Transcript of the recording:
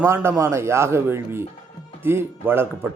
பிரம்மாண்டமான யாக வேள்வி தீ வளர்க்கப்பட்டது.